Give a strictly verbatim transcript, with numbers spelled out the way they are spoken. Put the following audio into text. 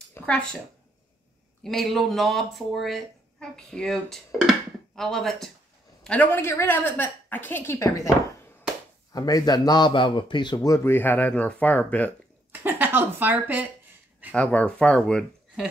Craft show. You made a little knob for it. How cute. I love it. I don't want to get rid of it, but I can't keep everything. I made that knob out of a piece of wood we had in our fire pit. Out of the fire pit? Out of our firewood.